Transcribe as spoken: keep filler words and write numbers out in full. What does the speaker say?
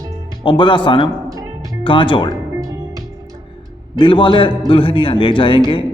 ഒമ്പതാം സ്ഥാനം കാജോൾ, ദിൽവാലെ ദുൽഹനിയ ലേ ജായേംഗെ.